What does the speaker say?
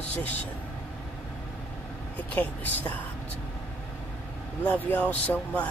Position. It can't be stopped. Love y'all so much.